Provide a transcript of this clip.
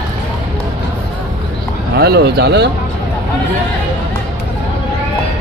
Hello, झालं?